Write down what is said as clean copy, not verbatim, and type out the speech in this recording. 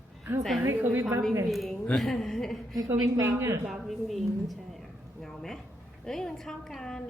อ้าวก็ให้เขาวิบวับไง วิง ให้เขาวิ้งวิ้งอ่ะ วิบวับวิงวิงใช่อ่ะเงาไหมเอ้ยมันเข้ากัน